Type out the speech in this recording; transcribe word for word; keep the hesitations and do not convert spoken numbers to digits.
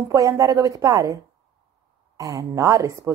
Puoi andare dove ti pare? Eh no, rispose.